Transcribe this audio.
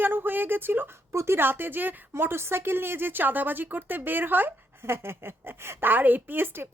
যেন হয়ে গেছিল, প্রতি রাতে যে মোটরসাইকেল নিয়ে যে চাঁদাবাজি করতে বের হয়, তার এপিএস।